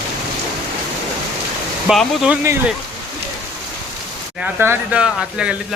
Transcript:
बांबू धुवून निघले. आणि आता ना तिथं आतल्या गल्लीतल्या.